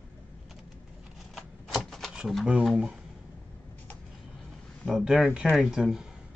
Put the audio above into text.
So boom. Now Darren Carrington.